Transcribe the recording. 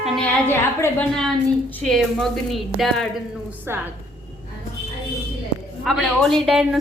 અને આજે આપણે બનાવવાની છે મગની દાળનું શાક. આપણે ઓલી દાળનું.